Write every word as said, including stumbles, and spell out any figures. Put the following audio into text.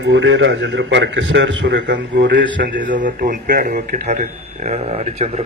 Gore, Rajendra Parke sir, Suryakant Gore, Sanjay Dada Tonpe, advocate Hari Harichandra.